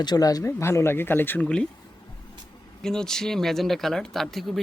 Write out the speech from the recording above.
চলে আসবে, ভালো লাগে কালেকশনগুলি। কিন্তু হচ্ছে ম্যাজেন্ডা কালার, তার থেকেও।